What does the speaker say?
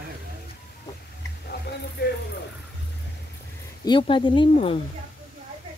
E o pé de limão.